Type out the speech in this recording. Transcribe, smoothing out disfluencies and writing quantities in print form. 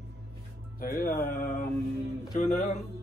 Thử chuối nướng.